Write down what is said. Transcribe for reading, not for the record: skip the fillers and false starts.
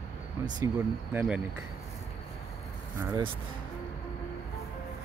Un singur nemernic. În rest,